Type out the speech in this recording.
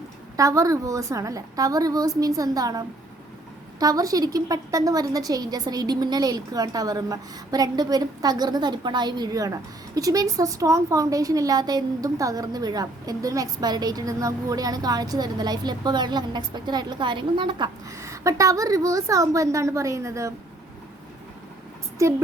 Tower reverse ആണല്ലേ? Tower reverse means എന്താണ്? Tower ശരിക്കും പെട്ടെന്ന് വരുന്ന ചേഞ്ചസ് ആണ്. ഇടിമിന്നൽ ഏൽക്കുകയാണ് ടവറുമ്മ. അപ്പോൾ രണ്ടുപേരും തകർന്ന് തരിപ്പണായി വീഴുകയാണ്. Which means strong foundation ഇല്ലാത്ത എന്തും തകർന്ന് വീഴാം. എന്തിനും എക്സ്പയറി ഡേറ്റ് ഉണ്ടെന്ന് കൂടിയാണ് കാണിച്ചു തരുന്നത്. ലൈഫിൽ എപ്പോൾ വേണമെങ്കിലും അൺഎക്സ്പെക്റ്റഡ് ആയിട്ടുള്ള കാര്യങ്ങൾ നടക്കാം. അപ്പോൾ ടവർ റിവേഴ്സ് ആകുമ്പോൾ എന്താണ് പറയുന്നത്?